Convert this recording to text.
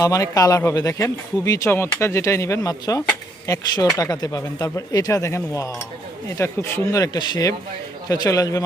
মানে কালার হবে। দেখেন খুবই চমৎকার, যেটাই নেবেন মাত্র 100 টাকাতে পাবেন। তারপর এটা দেখেন, ওয়াও, এটা খুব সুন্দর একটা শেপ, এটা চলে আসবে।